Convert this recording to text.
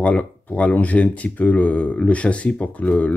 Pour allonger un petit peu le châssis pour que